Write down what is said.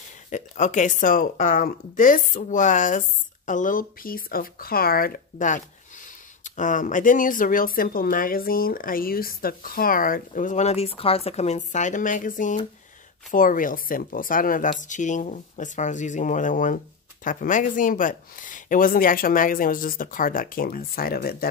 Okay, so this was a little piece of card that I didn't use the Real Simple magazine. I used the card. It was one of these cards that come inside the magazine for Real Simple. So I don't know if that's cheating as far as using more than one type of magazine, but it wasn't the actual magazine. It was just the card that came inside of it that